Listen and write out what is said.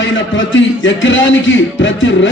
ప్రతి ఎకరానికి ప్రతి.